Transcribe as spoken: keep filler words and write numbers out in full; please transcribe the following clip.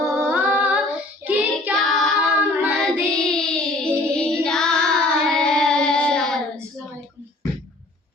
कि क्या मदीना है। अस्सलाम वालेकुम।